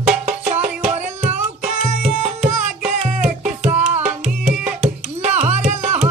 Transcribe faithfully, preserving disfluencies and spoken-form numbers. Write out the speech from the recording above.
चारी ओर लौके लागे किसानी, लहर लहर।